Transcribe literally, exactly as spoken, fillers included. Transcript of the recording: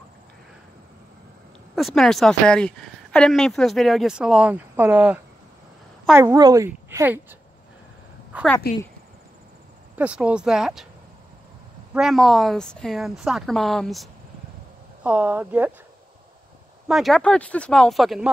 This has been Airsoft Fatty. I didn't mean for this video to get so long, but uh, I really hate crappy pistols that grandmas and soccer moms uh, get. Mind you, I purchased this my own fucking money.